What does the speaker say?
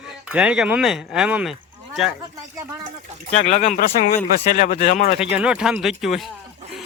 જાણે કે મમ્મી, હે મમ્મી, ક્યાંક લગ્ન પ્રસંગ હોય ને બસ એટલે બધું જમાડો થઈ ગયો, નો ઠામ ધોત્યું હોય.